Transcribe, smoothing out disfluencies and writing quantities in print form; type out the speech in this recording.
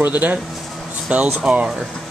For the deck, spells are.